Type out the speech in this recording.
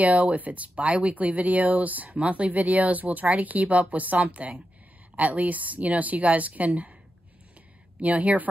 If it's bi-weekly videos, monthly videos, we'll try to keep up with something. At least, you know, so you guys can, you know, hear from.